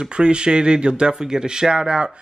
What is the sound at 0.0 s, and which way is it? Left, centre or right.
Speech, right.